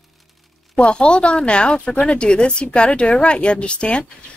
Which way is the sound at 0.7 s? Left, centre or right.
Left.